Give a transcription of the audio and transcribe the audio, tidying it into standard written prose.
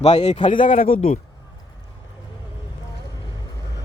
ভাই, এই খালি জায়গাটা কত দূর?